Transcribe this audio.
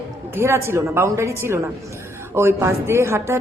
ঘেরা ছিল না, বাউন্ডারি ছিল না। ওই পাশ দিয়ে হাঁটতে।